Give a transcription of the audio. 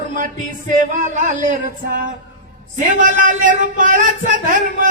माटी सेवालालेर छा, सेवालालेर पाळा छ धर्म।